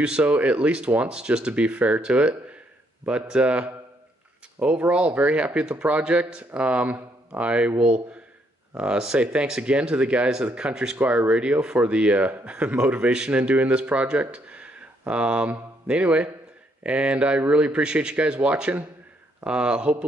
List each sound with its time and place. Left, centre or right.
0.0 s a man's voice: right
8.7 s speech: right
11.0 s a man's voice: right
13.3 s a man's voice: right